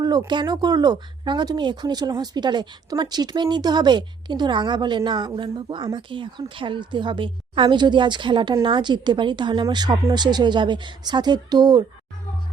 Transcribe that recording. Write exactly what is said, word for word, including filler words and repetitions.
করলো, কেন করলো? রাঙা, তুমি এক্ষুনি চলো হসপিটালে, তোমার ট্রিটমেন্ট নিতে হবে। কিন্তু রাঙা বলে, না উড়ানবাবু, আমাকে এখন খেলতে হবে। আমি যদি আজ খেলাটা না জিততে পারি তাহলে আমার স্বপ্ন শেষ হয়ে যাবে, সাথে তোর।